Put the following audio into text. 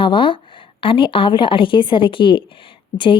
అని ఆవిడ అడిగేసరికి జై.